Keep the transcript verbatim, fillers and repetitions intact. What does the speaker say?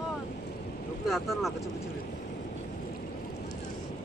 Lu kelihatan lah kecil-kecil.